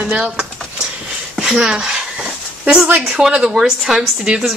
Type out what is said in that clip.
Milk. This is like one of the worst times to do this.